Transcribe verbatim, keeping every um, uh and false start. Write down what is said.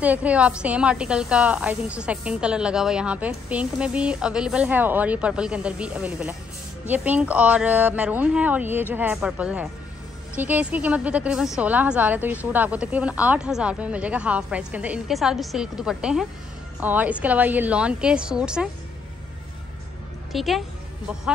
देख रहे हो आप सेम आर्टिकल का I think so second colour लगा हुआ है यहाँ पे। पिंक में भी अवेलेबल है और ये पर्पल के अंदर भी अवेलेबल है। ये पिंक और मैरून है और ये जो है पर्पल है, ठीक है। इसकी कीमत भी तकरीबन सोलह हज़ार है। तो ये सूट आपको तकरीबन आठ हज़ार रुपये में मिल जाएगा हाफ प्राइस के अंदर। इनके साथ भी सिल्क दुपट्टे हैं और इसके अलावा ये लॉन के सूट्स हैं, ठीक है। बहुत।